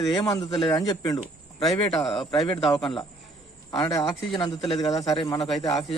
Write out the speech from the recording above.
ఏం అందుతలేదు అని చెప్పిండు. ప్రైవేట్ దవాఖానలో అంటే ఆక్సిజన్ అందుతలేదు కదా, సరే మనకైతే ఆక్సిజన్.